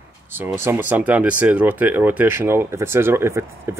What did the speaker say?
So sometimes it says rotational. If it says if